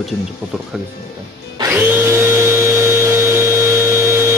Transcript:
이루어지는지 보도록 하겠습니다.